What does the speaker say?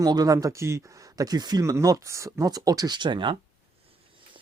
Oglądałem taki film Noc Oczyszczenia.